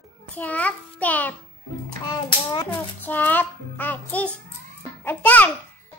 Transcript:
Siap, ada siap, atis, dan.